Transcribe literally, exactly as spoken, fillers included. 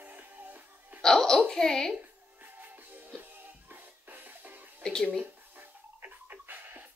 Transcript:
Oh, okay. Give me.